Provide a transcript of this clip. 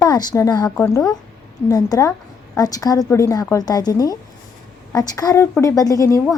ಅರಿಶಿನ ಹಾಕ್ಕೊಂಡು ನಂತರ ಅಚ್ಕಾರದ ಪುಡಿನ ಹಾಕ್ಕೊಳ್ತಾ ಇದ್ದೀನಿ. ಅಚ್ಕಾರದ ಪುಡಿ ಬದಲಿಗೆ ನೀವು